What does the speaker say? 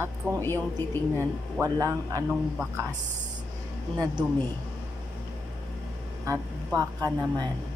At kung iyong titingnan, walang anong bakas na dumi. At baka naman.